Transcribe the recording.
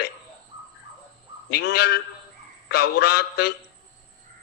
നിങ്ങൾ തൗറാത്ത്.